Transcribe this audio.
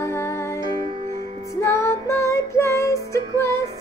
It's not my place to question.